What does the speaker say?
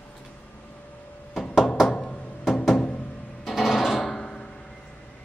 (no speech)